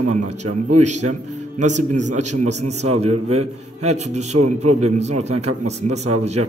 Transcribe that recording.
Anlatacağım. Bu işlem nasibinizin açılmasını sağlıyor ve her türlü sorun probleminizin ortadan kalkmasını da sağlayacak.